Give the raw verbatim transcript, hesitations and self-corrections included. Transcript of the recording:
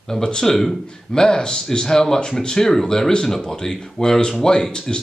Number two, mass is how much material there is in a body, whereas weight is